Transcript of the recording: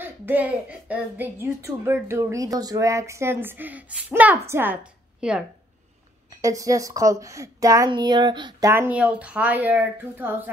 The YouTuber Doritos Reactions Snapchat. Here. It's just called Daniel Tyre 2000.